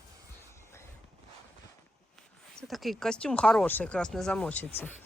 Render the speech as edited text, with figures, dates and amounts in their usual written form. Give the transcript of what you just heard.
Це такий костюм хороший, якраз не замочиться.